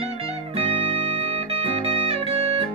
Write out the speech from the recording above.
(no speech)